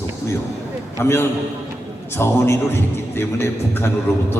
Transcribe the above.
있었고요. 하면 전위를 했기 때문에 북한으로부터.